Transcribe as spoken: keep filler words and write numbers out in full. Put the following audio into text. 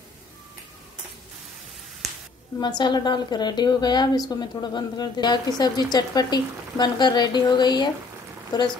मसाला डाल के रेडी हो गया। अब इसको मैं थोड़ा बंद कर दिया। की सब्जी चटपटी बनकर रेडी हो गई है। थोड़ा।